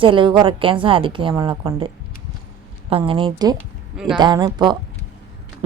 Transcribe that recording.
ചിലവ് കുറയ്ക്കാൻ സാധിക്കും നമ്മളെ കൊണ്ട്. അപ്പം അങ്ങനെയായിട്ട് ഇതാണ് ഇപ്പോൾ.